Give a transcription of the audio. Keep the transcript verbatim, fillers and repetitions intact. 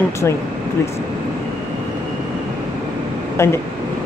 Entry, please. And.